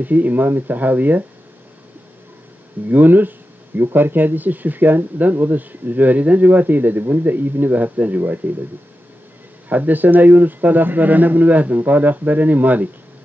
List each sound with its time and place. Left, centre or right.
0.0 s speech: right
2.9 s speech: right
9.7 s speech: right